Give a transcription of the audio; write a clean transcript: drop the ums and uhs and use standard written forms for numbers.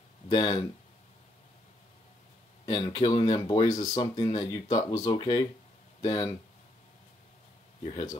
then, and killing them boys is something that you thought was okay, then your head's a